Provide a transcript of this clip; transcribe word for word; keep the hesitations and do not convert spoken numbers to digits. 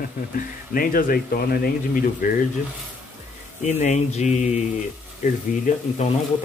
Nem de azeitona, nem de milho verde e nem de ervilha. Então não vou